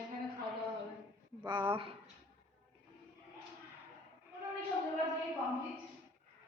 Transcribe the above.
এখানে খাওয়া দাওয়া হবে। বাহ। মোটামুটি সব জোগাড় দিয়ে কমপ্লিট।